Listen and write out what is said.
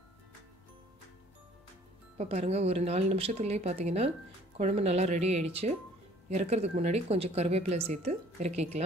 இப்போ பாருங்கள், ஒரு 4 நிமிஷத்துலேயே பார்த்தீங்கன்னா குழம்பு நல்லா ரெடி ஆகிடுச்சு. இறக்கிறதுக்கு முன்னாடி கொஞ்சம் கருவேப்பிலை சேர்த்து இறக்கிக்கலாம்.